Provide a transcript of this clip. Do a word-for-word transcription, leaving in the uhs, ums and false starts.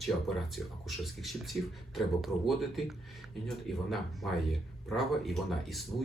Чи операцію акушерських щипців треба проводити, і вона має право, і вона існує.